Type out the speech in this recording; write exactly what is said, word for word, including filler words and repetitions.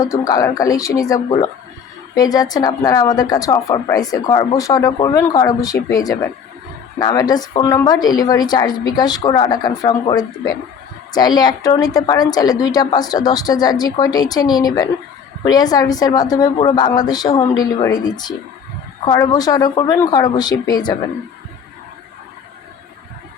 নতুন colour collection হিজাবগুলো পেয়ে যাচ্ছেন আপনারা আমাদের কাছে অফার প্রাইসে। ঘর বসে অর্ডার করবেন, ঘরে বসেই পেয়ে যাবেন। নাম, address, phone number, delivery charge বিকাশ করে অর্ডার কনফার্ম করে দিবেন। চাইলে একটাও নিতে পারেন, চাইলে দুইটা, পাঁচটা, দশটা, যার যে কয়টা ইচ্ছে নিয়ে নেবেন। কুরিয়ার সার্ভিসের মাধ্যমে পুরো বাংলাদেশে হোম ডেলিভারি দিচ্ছি। ঘরে বসে অর্ডার করবেন, ঘরে বসেই পেয়ে যাবেন।